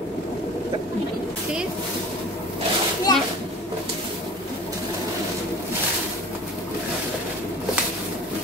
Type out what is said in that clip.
Please.